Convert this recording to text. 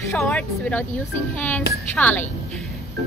Shorts without using hands challenge.